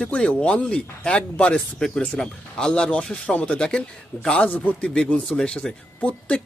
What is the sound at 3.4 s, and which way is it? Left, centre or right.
Speech, left.